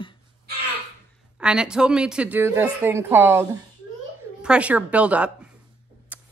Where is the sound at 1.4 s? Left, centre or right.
Centre.